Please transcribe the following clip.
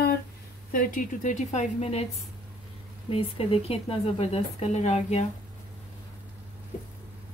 30 to 35 minutes में इसका देखें इतना ज़बरदस्त कलर आ गया।